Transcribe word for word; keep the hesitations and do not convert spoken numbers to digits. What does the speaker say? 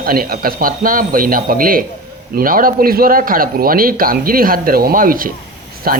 અને અકસ્માતના ભયના પગલે લુણાવાડા પોલીસ દ્વારા ખાડા પૂરવાની કામગીરી હાથ ધરવામાં આવી છે. સ્થાનિક.